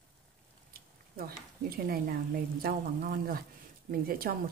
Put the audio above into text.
Rồi, như thế này là mềm rau và ngon rồi. Mình sẽ cho một.